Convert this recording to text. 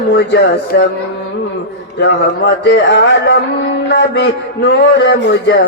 মুজাসম, রহমতে আলম নবী নূর।